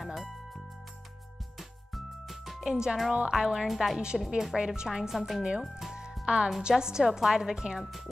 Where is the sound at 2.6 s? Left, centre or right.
Centre.